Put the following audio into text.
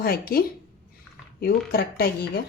ಹಾಕಿ ಇವು ಕರೆಕ್ಟಾಗಿ ಈಗ.